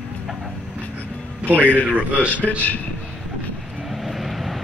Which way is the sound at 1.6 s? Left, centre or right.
Left.